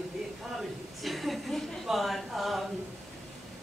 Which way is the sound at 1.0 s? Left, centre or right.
Centre.